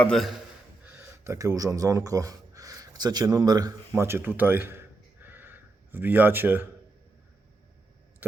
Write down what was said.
Takie urządzonko. Chcecie numer, macie tutaj. Wbijacie.